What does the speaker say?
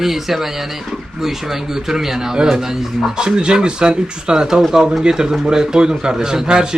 İyiyse ben yani bu işi ben götürürüm yani abi, Allah'ın izniyle. Şimdi Cengiz, sen 300 tane tavuk aldın, getirdin, buraya koydun kardeşim. Evet. Her şey.